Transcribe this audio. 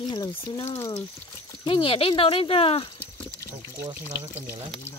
Hello xin nó. Nên nhẹ đến đâu đến đâu.